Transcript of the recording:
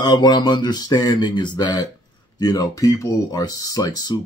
What I'm understanding is that, you know, people are like super.